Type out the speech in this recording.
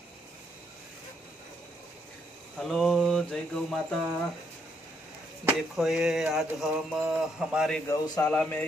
Hello, जय गौ माता। देखो ये आज हम हमारी गौशाला में।